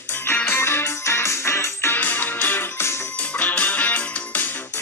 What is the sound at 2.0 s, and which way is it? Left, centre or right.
Music, left.